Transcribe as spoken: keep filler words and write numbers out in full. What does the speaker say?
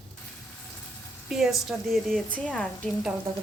পেঁয়াজটা দিয়ে দিয়েছি আর ডিমটা আলাদা করে।